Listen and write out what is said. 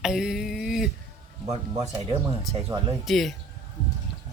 เออ บ่ใส่เด้อมือใส่สวดเลย จี